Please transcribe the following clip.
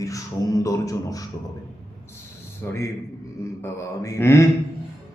সৌন্দর্য নষ্ট হবে। সরি বাবা, আমি। হুম।